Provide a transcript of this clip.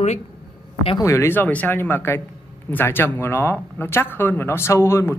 Em không hiểu lý do vì sao nhưng mà cái giải trầm của nó chắc hơn và nó sâu hơn một.